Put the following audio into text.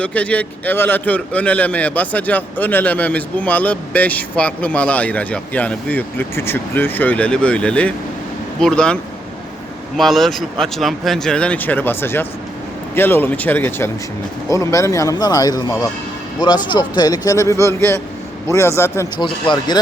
Dökecek. Evalatör önelemeye basacak. Önelememiz bu malı 5 farklı mala ayıracak. Yani büyüklü, küçüklü, şöyleli, böyleli. Buradan malı şu açılan pencereden içeri basacak. Gel oğlum, içeri geçelim şimdi. Oğlum, benim yanımdan ayrılma bak. Burası çok tehlikeli bir bölge. Buraya zaten çocuklar girer.